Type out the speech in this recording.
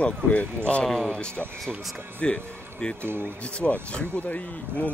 がこれの車両でした。そうですか。で、実は15台の